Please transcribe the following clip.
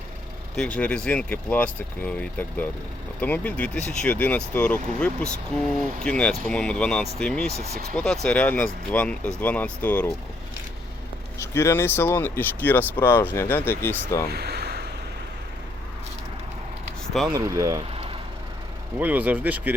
Тих же резинки, пластику і так далі. Автомобіль 2011 року випуску, кінець, по-моєму, 12 місяць. Експлуатація реальна з 12 року. Шкіряний салон і шкіра справжня. Гляньте, який стан. Стан руля. Volvo завжди шкіряний.